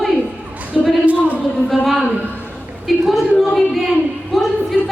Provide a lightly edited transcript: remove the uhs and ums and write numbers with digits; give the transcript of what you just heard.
То перемога буде за вами. І кожен новий день, кожен світанок.